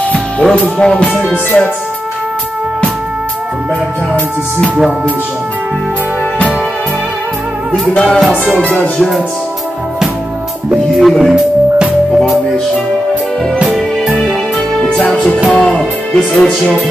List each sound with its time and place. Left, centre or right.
0.4 s speech: centre
1.3 s music: left
7.9 s music: centre
8.5 s speech: centre
8.7 s music: left
11.0 s speech: centre
15.5 s speech: centre